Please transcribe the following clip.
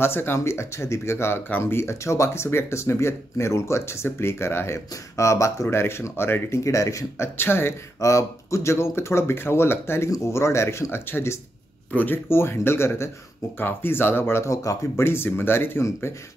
का काम भी अच्छा है, दीपिका का काम भी अच्छा है और बाकी सभी एक्टर्स ने भी अपने रोल को अच्छे से प्ले करा है। बात करूँ डायरेक्शन और एडिटिंग की, डायरेक्शन अच्छा है, कुछ जगहों पे थोड़ा बिखरा हुआ लगता है, लेकिन ओवरऑल डायरेक्शन अच्छा है। जिस प्रोजेक्ट को वो हैंडल कर रहे थे वो काफ़ी ज़्यादा बड़ा था और काफ़ी बड़ी जिम्मेदारी थी उन पर।